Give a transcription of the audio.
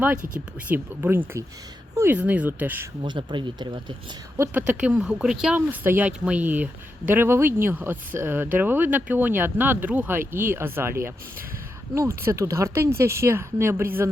Ті всі бруньки. Ну і знизу теж можна провітрювати. От по таким укриттям стоять мої деревовидні, деревовидна піонія, одна, друга і азалія. Ну, це тут гортензія ще не обрізана.